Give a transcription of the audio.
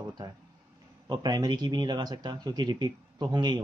होता है। और प्राइमरी की भी नहीं लगा सकता क्योंकि रिपीट तो होंगे ही।